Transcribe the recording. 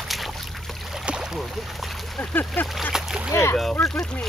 There you go. Work with me.